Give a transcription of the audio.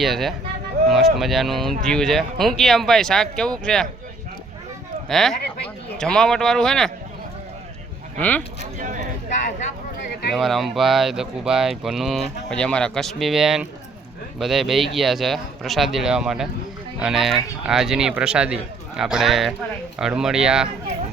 છે. મસ્ત મજાનું ઊંધિયું છે. શું કે આમ ભાઈ, શાક કેવું છે? હે, જમાવટ વાળું છે ને? અમારા અંભાઈ, દકુભાઈ, ભનુ, પછી અમારા કસબીબેન બધા બેસી ગયા છે પ્રસાદી લેવા માટે. અને આજની પ્રસાદી આપણે હડમડિયા.